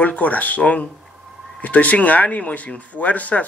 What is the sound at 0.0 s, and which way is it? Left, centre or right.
Speech, left.